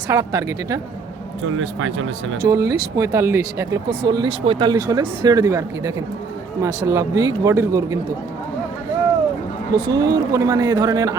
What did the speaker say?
ছাড়ার টার্গেট এটা? 40-45 হলে। 40-45, 1,40,000-45 হলে ছেড়ে দিবে আর কি। দেখেন মাশাল্লাহ, বিগ বডির গরু কিন্তু প্রচুর পরিমাণে এ ধরনের।